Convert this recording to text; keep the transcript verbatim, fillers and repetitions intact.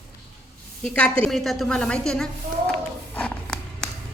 ही कात्री मिळतात, तुम्हाला माहिती आहे ना?